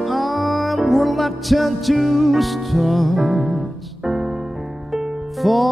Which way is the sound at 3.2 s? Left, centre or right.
Right.